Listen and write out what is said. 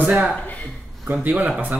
O sea, contigo la pasamos.